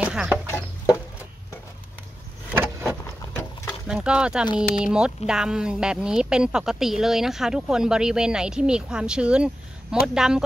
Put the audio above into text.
ค่ะ มันก็จะมีมดดำแบบนี้เป็นปกติเลยนะคะ ทุกคนบริเวณไหนที่มีความชื้น มดดำก็